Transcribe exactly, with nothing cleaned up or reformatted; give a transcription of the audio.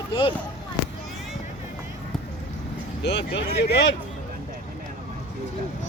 เดิน เดินเดินเดียวเดิน กันแดดให้แม่เราไหมคิวกัน